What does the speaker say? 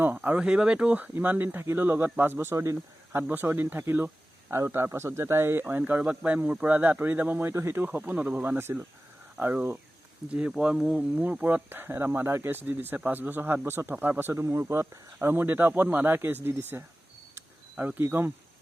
আৰু সেইবাবেতো ইমান দিন থাকিলোঁ লগত, 5 বছৰ দিন, 7 বছৰ দিন থাকিলোঁ। আৰু তাৰ পাছত যে তাই অইন কাৰোবাক পাই মোৰ পৰা যে আঁতৰি যাব, মইতো সেইটো সপোনতো ভবা নাছিলোঁ। আৰু যি মোৰ ওপৰত এটা মাৰ্ডাৰ কেছ দি দিছে, 5 বছৰ 7 বছৰ থকাৰ পাছতো মোৰ ওপৰত আৰু মোৰ দেউতাৰ ওপৰত মাৰ্ডাৰ কেছ দি দিছে। আৰু কি ক'ম।